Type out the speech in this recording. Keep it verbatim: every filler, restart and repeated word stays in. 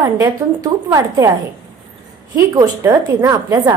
भांड्यातून तूप वाढते आहे. ही गोष्ट तिनं आपल्या.